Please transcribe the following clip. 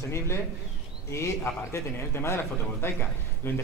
Sostenible y aparte tener el tema de la fotovoltaica. Lo